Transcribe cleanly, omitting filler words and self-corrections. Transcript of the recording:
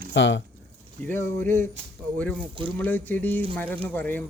ഇത് ഒരു കുരുമുളക് ചെടി മരം എന്ന് പറയുമ്പോൾ.